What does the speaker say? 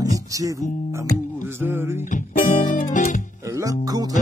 Étiez-vous amoureuse de lui? Le contraire.